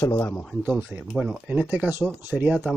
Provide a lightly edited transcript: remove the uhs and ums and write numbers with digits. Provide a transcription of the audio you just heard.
Se lo damos. Entonces, bueno, en este caso sería tan